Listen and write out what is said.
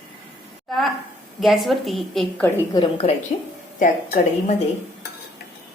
आता गॅसवरती एक कढई गरम करायची. त्या कढईमध्ये